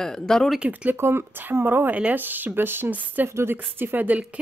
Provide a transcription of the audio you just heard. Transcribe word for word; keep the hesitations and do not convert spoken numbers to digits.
ضروري كيف قلت لكم تحمروه، علاش؟ باش نستافدوا ديك الاستفادة.